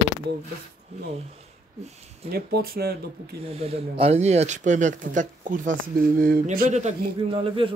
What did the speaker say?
Bo bez, no, nie pocznę, dopóki nie będę miał. Ale nie, ja ci powiem, jak ty tak kurwa. Nie będę tak mówił, no ale wiesz.